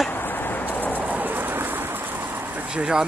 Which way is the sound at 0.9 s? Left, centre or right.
Right.